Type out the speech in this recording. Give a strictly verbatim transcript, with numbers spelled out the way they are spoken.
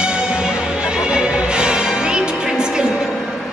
Wait, Prince Philip.